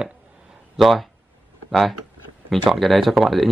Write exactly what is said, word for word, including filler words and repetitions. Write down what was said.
Rồi, đây, mình chọn cái đấy cho các bạn dễ nhìn.